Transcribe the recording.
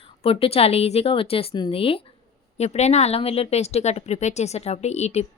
పొట్టు చాలా ఈజీగా వచ్చేస్తుంది. ఎప్పుడైనా అల్లం వెల్లుల్లి పేస్ట్ గట్రా ప్రిపేర్ చేసేటప్పుడు ఈ టిప్.